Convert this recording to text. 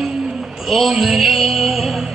तो मिलो।